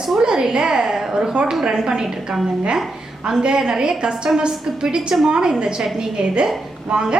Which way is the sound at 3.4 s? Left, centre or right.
Centre.